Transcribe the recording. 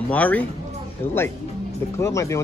Amari, it look like the club might be on.